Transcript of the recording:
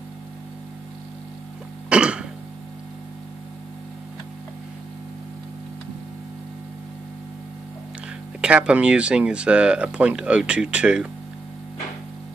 The cap I'm using is a .022.